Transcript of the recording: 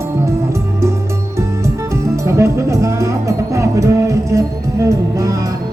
ครับ ตำบลกุดตะขาวก็ประกอบไปด้วยเจ็ดหมู่บ้าน